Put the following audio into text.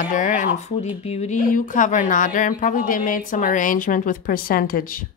And Foodie Beauty, you cover another, and probably they made some arrangement with percentage.